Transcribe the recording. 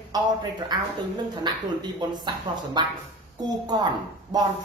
អរត្រេកត្រអាលទៅនឹងឋានៈតួនាទីបុណ្យស័ក្តិទ្រព្យសម្បត្តិគូកនបន។